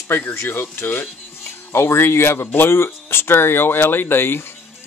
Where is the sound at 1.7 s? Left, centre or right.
Left.